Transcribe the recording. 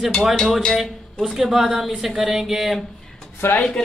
से बॉयल हो जाए उसके बाद हम इसे करेंगे फ्राई।